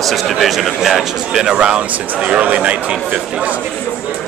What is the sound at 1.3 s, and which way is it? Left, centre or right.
Speech, centre.